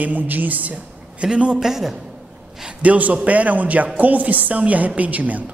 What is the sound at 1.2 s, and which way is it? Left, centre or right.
Speech, centre.